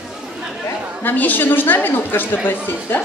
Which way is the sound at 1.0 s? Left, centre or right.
Left.